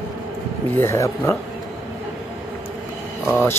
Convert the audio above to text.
ये है अपना।